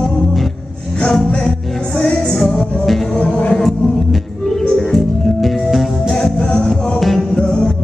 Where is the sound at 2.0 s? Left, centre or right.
Centre.